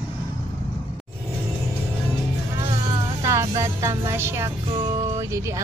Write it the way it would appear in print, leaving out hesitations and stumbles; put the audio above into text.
Halo sahabat Tamasyaku. Jadi